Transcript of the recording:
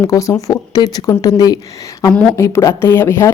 కోసం ఫోన్ తెచ్చుకుంటుంది. అమ్మో, ఇప్పుడు అత్తయ్య విహారి.